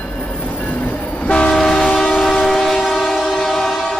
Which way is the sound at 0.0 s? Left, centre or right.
Left.